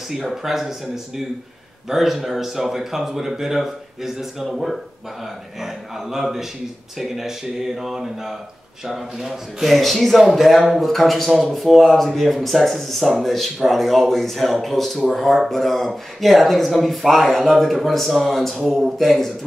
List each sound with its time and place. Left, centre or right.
0.1 s a man's voice: centre